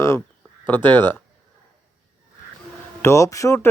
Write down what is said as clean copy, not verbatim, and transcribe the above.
പ്രത്യേകത. Top shoot.